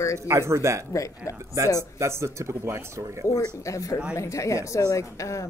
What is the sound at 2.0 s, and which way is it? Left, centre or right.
Speech, right.